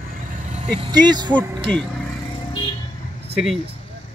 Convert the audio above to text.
21 foot की श्री।